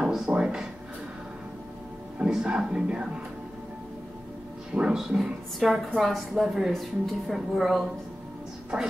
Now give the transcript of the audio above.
I was like, that needs to happen again. Real soon. Star-crossed lovers from different worlds.